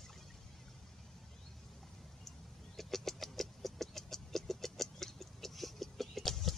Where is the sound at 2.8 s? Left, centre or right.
Centre.